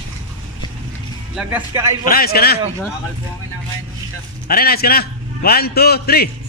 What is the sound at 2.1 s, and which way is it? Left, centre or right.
Speech, left.